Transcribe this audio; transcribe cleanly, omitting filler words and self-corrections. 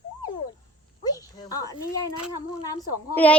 อ๋อนี่ยายน้อยทำห้องน้ำสองห้อง เหลือ